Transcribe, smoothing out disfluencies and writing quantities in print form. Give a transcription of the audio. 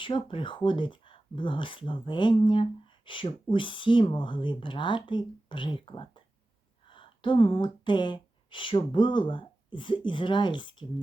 Що приходить благословення, щоб усі могли брати приклад. Тому те, що було з ізраїльським